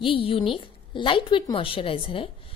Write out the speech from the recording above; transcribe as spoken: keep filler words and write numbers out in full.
ये unique light weight moisturiser है।